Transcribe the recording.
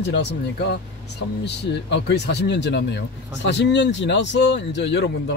지났습니까? 30, 아, 거의 40년 지났네요. 40년 지나서 이제 여러분들.